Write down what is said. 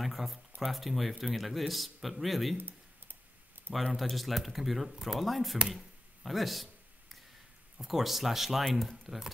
Minecrafting way of doing it like this, but really, why don't I just let the computer draw a line for me, like this? Of course, slash line that I've